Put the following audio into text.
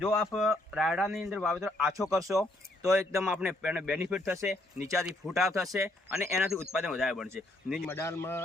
જો આપ રાયડાની અંદર વાવેતર આછો કરશો તો એકદમ આપણે એને બેનિફિટ થશે, નીચાથી ફૂટાવ થશે અને એનાથી ઉત્પાદન વધારે બનશે. મડાલમાં.